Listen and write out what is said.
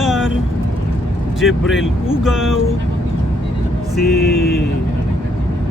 Jibril Ugaw, si